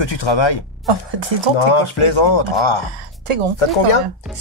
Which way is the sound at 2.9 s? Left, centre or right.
Right.